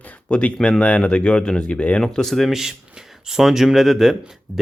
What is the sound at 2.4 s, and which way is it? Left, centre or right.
Speech, centre.